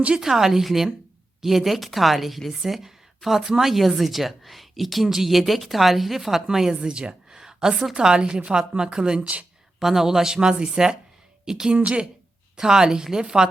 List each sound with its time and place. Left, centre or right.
0.1 s speech: centre
6.7 s speech: right
7.3 s a sound: centre
7.9 s speech: right
9.8 s speech: centre
11.8 s speech: right
12.5 s speech: centre